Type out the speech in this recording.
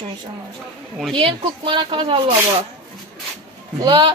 Keyin ko'kmara qozonlar bor. Bular.